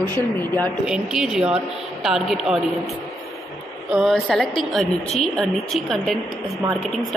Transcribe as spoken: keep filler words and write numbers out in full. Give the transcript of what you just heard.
Social media to engage your target audience. Uh, selecting a niche, a niche content marketing.